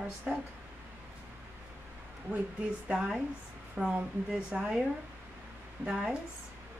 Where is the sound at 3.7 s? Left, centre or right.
Centre.